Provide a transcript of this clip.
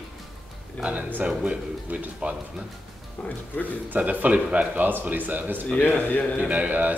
And then so we just buy them from them. Nice, brilliant. So they're fully prepared cars, fully serviced, fully, you know,